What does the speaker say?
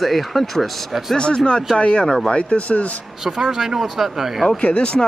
A huntress. This is not Diana, right? This is... So far as I know, it's not Diana. Okay, this is not.